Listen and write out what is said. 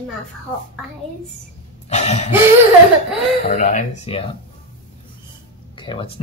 Have hot eyes. Hard eyes, yeah. Okay, what's